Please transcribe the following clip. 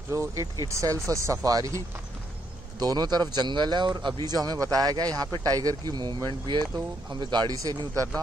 तो it itself a safari. दोनों तरफ जंगल है और अभी जो हमें बताया गया है यहाँ पे टाइगर की मूवमेंट भी है, तो हमें गाड़ी से नहीं उतरना।